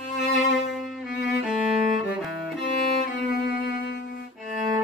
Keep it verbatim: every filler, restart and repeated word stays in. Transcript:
(no speech)